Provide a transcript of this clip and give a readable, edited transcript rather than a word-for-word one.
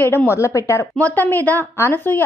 చేయడం మొదలుపెట్టారు. మొత్తం మీద అనసూయ